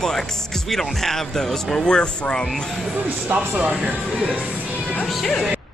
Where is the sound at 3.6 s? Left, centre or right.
Centre.